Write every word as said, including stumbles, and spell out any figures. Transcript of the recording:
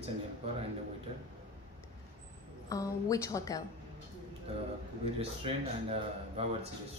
Kitchen helper and a waiter. Uh, which hotel? The Kuber restaurant and uh, Bawarchi restaurant.